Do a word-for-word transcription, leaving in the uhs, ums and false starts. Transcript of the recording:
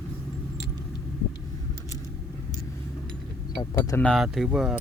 พัฒนาถือว่า